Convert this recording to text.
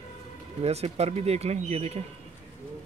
वैसे पर भी देख लें, ये देखें।